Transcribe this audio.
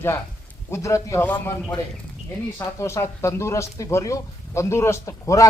કુદરતી હવામાન મળે, એની સાથોસાથ તંદુરસ્તી ભર્યું તંદુરસ્ત ખોરાક.